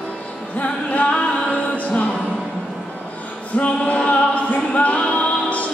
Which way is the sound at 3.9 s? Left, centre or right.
Left.